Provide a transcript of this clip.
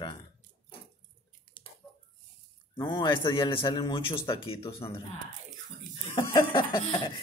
No, a esta ya le salen muchos taquitos, Sandra. Ay, güey.